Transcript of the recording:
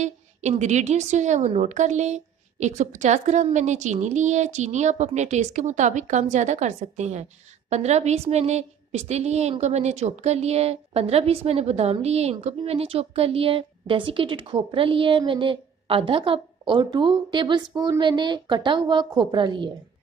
Ingredients जो है वो नोट कर लें। 150 ग्राम मैंने चीनी ली है। चीनी आप अपने टेस्ट के मुताबिक कम ज़्यादा कर सकते हैं। 15-20 मैंने पिस्ते लिए, इनको मैंने चॉप कर लिया है। 15-20 मैंने बादाम लिए, इनको भी मैंने चॉप कर लिया है। डेसिकेटेड खोपरा लिया है मैंने आधा कप और 2 टेबलस्पून मैंने कटा हुआ खोपरा लिया है।